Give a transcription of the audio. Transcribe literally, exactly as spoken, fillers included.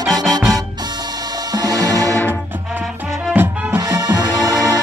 (no speech)